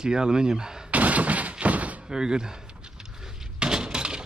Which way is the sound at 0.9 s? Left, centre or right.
Right.